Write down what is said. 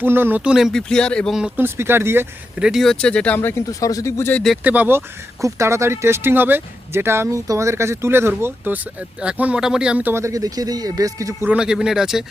পূর্ণ নতুন এমপ্লিফায়ার এবং নতুন স্পিকার দিয়ে রেডি হচ্ছে, যেটা আমরা কিন্তু সরস্বতী পূজায় দেখতে পাবো। খুব তাড়াতাড়ি টেস্টিং হবে, যেটা আমি তোমাদের কাছে তুলে ধরবো। তো এখন মোটামুটি আমি তোমাদেরকে দেখিয়ে দিই, বেশ কিছু পুরোনো ক্যাবিনেট আছে।